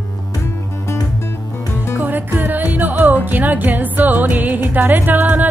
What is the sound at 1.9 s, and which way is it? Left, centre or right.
Music, right.